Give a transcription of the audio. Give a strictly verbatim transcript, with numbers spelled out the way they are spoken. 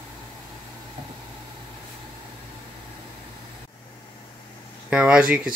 Now, as you can